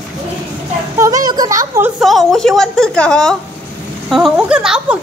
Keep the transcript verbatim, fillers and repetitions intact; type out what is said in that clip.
Oh, you can apple so. What you want to ka, ho? Oh, you can apple.